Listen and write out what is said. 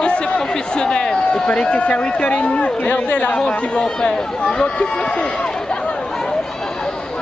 Lycée professionnel. Il paraît que c'est à 8h30. Regardez la honte qu'ils vont faire. Ils vont tout flotter.